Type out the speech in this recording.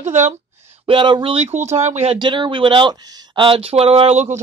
To them. We had a really cool time. We had dinner. We went out to one of our local